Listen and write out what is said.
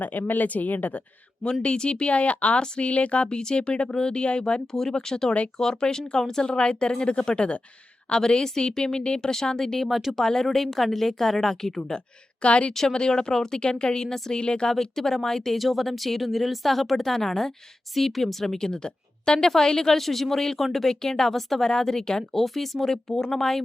MLA ചെയ്യേണ്ടത്. മുൻ DGP ആയ R Sreelekha BJPയുടെ പ്രതിനിധിയായി വൻ ഭൂരിപക്ഷത്തോടെ കോർപ്പറേഷൻ കൗൺസിലറായി തെരഞ്ഞെടുക്കപ്പെട്ടത് അവരെ CPMന്റെയും പ്രശാന്തിന്റെയും മറ്റു പലരുടെയും കണ്ണിലെ കരടാക്കിയിട്ടുണ്ട്. കാര്യക്ഷമതയോടെ പ്രവർത്തിക്കാൻ കഴിയുന്ന ശ്രീലേഖ വ്യക്തിപരമായി തേജോവധം ചെയ്തു നിരുത്സാഹപ്പെടുത്താനാണ് CPM ശ്രമിക്കുന്നത്. തന്റെ ഫയലുകൾ ശുചിമുറിയിൽ കൊണ്ടുവെക്കേണ്ട അവസ്ഥ വരാതിരിക്കാൻ ഓഫീസ് മുറി പൂർണ്ണമായും